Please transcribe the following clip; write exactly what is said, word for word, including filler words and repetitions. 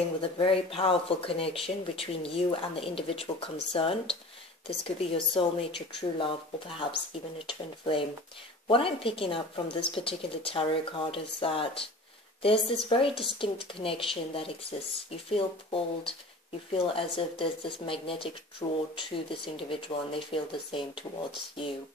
With a very powerful connection between you and the individual concerned. This could be your soulmate, your true love, or perhaps even a twin flame. What I'm picking up from this particular tarot card is that there's this very distinct connection that exists. You feel pulled, you feel as if there's this magnetic draw to this individual, and they feel the same towards you.